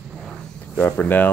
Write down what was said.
Drop her down.